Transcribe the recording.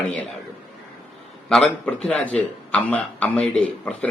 പണിയിലാകും. നടൻ പൃഥ്വിരാജ് അമ്മയുടെ പ്രസിഡന്റ്.